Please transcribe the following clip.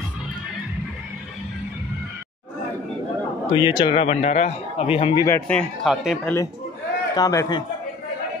तो ये चल रहा भंडारा, अभी हम भी बैठते हैं, खाते हैं पहले। कहाँ बैठे हैं?